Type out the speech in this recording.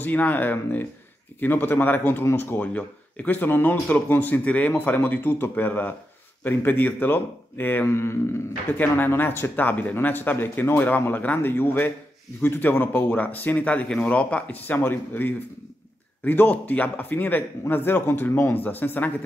Che noi potremmo andare contro uno scoglio e questo non te lo consentiremo, faremo di tutto per impedirtelo, perché non è accettabile, non è accettabile che noi eravamo la grande Juve di cui tutti avevano paura, sia in Italia che in Europa, e ci siamo ridotti a finire 1-0 contro il Monza, senza neanche